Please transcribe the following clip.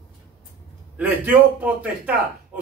Les dio potestad. O